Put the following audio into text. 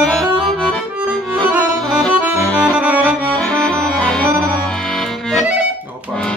Opa.